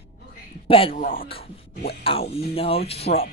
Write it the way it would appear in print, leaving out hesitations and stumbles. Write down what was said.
bedrock without no trouble.